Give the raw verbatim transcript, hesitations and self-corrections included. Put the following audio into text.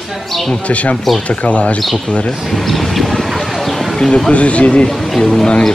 Muhteşem portakal ağacı kokuları. bin dokuz yüz yedi yılından.